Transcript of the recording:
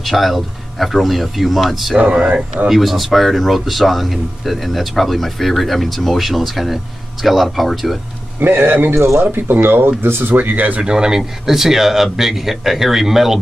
Child after only a few months. And he was inspired and wrote the song, and that's probably my favorite. I mean, it's emotional. It's got a lot of power to it. Man, I mean, do a lot of people know this is what you guys are doing? I mean, they see a big, hairy metal